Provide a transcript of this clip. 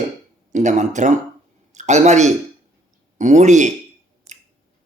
இந்த மந்திரம். அது மாதிரி மூலிகை.